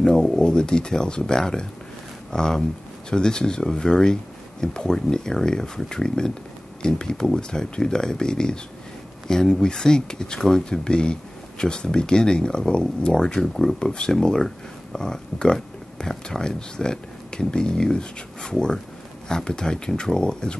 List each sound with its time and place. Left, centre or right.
0.0 s speech: centre